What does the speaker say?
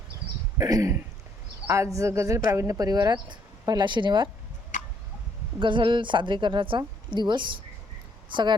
आज गझल प्रावीण्य परिवारात पहिला शनिवार, गझल सादरीकरणाचा दिवस. सगळ्या.